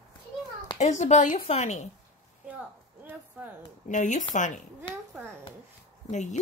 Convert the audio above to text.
Can you help? Isabel, you're funny. You're funny. No, you funny. You're funny. No, you.